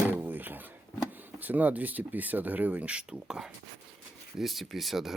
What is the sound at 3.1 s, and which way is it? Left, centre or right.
Speech, centre.